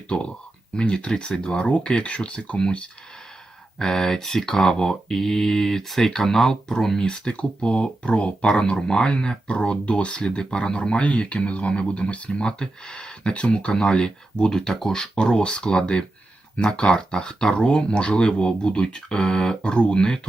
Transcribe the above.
Мені 32 роки, якщо це комусь цікаво. І цей канал про містику, про паранормальне, про досліди паранормальні, які ми з вами будемо знімати. На цьому каналі будуть також розклади на картах Таро, можливо, будуть руни.